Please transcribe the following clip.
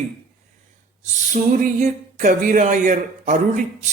சூரிய கவிராயர் அருளிச்.